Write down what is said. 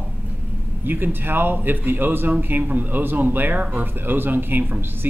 You can tell if the ozone came from the ozone layer or if the ozone came from sea